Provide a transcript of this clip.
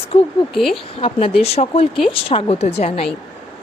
কুকবুকে আপনাদের সকলকে স্বাগত জানাই।